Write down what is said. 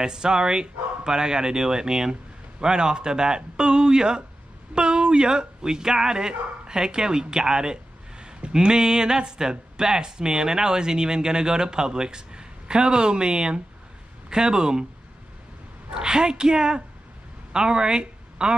Sorry, but I gotta do it, man. Right off the bat. Booyah! Booyah! We got it. Heck yeah, we got it. Man, that's the best, man. And I wasn't even gonna go to Publix. Kaboom, man. Kaboom. Heck yeah. All right.